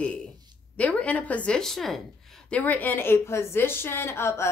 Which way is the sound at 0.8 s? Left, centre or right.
Left.